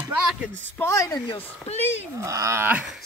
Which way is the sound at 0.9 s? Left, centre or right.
Left.